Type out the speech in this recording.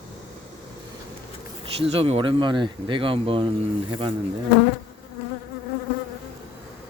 신소미 오랜만에 내가 한번 해봤는데.